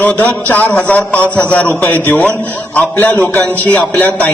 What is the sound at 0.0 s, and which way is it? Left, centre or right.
A man's voice, left.